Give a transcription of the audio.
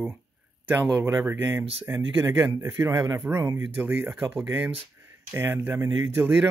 download whatever games. And you can, again, if you don't have enough room, you delete a couple games. And I mean, you delete them.